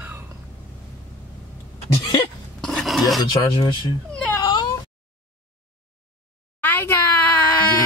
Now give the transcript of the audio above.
You have the charger with you? No. Hi guys.